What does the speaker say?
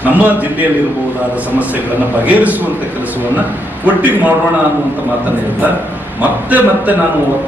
ನಮ್ಮ ಜಿಲ್ಲೆಯಲ್ಲಿರಬಹುದಾದ ಸಮಸ್ಯೆಗಳನ್ನು ಬಗೆಹರಿಸುವಂಥ ಕೆಲಸವನ್ನು ಒಟ್ಟಿಗೆ ಮಾಡೋಣ ಅನ್ನುವಂಥ ಮಾತನ್ನು ಹೇಳ್ತಾ, ಮತ್ತೆ ಮತ್ತೆ ನಾನು.